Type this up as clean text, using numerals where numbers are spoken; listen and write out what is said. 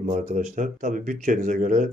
Arkadaşlar. Tabi bütçenize göre.